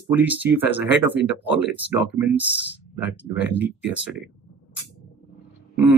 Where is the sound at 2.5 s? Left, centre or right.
Left.